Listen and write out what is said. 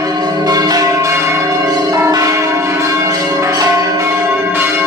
(no speech)